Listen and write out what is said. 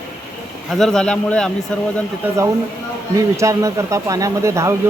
हजर झाल्यामुळे आम्ही सर्वजण तिथं जाऊन मी विचार न करता पाण्यामध्ये धाव घेऊन.